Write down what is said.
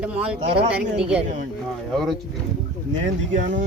మామూలు తిరగడానికి దిగారు. ఎవరు వచ్చి దిగారు? నేను దిగాను.